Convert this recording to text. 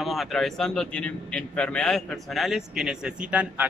Estamos atravesando tienen enfermedades personales que necesitan.